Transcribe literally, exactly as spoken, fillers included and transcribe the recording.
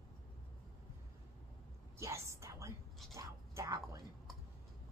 Yes, that one. That, that one.